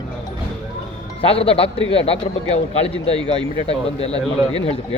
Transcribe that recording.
ಸಾಗರದ ಡಾಕ್ಟರ್ ಬಗ್ಗೆ ಅವ್ರ ಕಾಳಜಿಯಿಂದ ಈಗ ಇಮಿಡಿಯೇಟ್ ಆಗಿ ಬಂದು ಎಲ್ಲ ಏನು ಹೇಳ್ತೀರಿ?